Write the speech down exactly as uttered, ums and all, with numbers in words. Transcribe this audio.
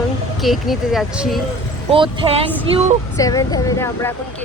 Cake নিতে যাচ্ছি। ও, thank you. Seventh হেভেনে আমরা এখন।